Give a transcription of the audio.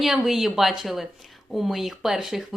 Ви її бачили у моїх перших.